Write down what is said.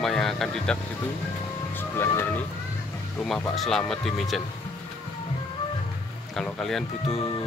Rumah yang akan didak itu sebelahnya ini rumah Pak Slamet di Mijen. Kalau kalian butuh